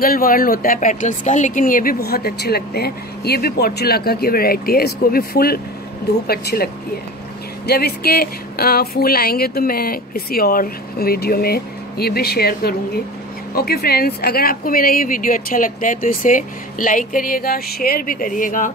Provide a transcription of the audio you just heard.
Whorl होता है petals का, लेकिन ये भी बहुत अच्छे लगते हैं। ये भी पोर्टुलाका की वैरायटी है, इसको भी फुल धूप अच्छी लगती है। जब इसके फूल आएंगे तो मैं किसी और वीडियो में ये भी शेयर करूँगी। ओके फ्रेंड्स, अगर आपको मेरा ये वीडियो अच्छा लगता है तो इसे लाइक करिएगा, शेयर भी करिएगा।